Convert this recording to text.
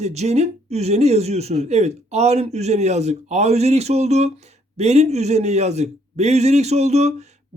C'nin üzerine yazıyorsunuz. Evet, A'nın üzerine yazdık. A üzeri x oldu. B'nin üzerine yazdık. B üzeri x oldu.